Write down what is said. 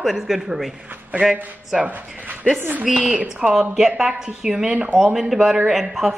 Is good for me, okay? So this is it's called Get Back to Human Almond Butter and Puff.